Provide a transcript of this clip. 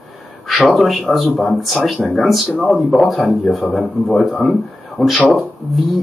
Schaut euch also beim Zeichnen ganz genau die Bauteile, die ihr verwenden wollt, an und schaut, wie